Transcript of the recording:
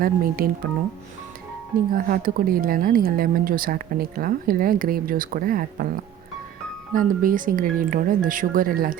Maintain பண்ணும். நீங்கள் சாத்துக்குடி இல்லைன்னா நீங்கள் lemon juice add பண்ணிக்கலாம், இல்லை கிரேப் ஜூஸ் கூட ஆட் பண்ணலாம். நான் அந்த பேஸ் இன்க்ரீடியண்ட்டோட இந்த சுகர் எல்லாத்தையும்.